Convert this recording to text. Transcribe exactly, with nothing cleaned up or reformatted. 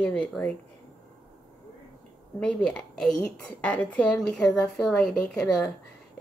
Give it like maybe an eight out of ten because I feel like they could have.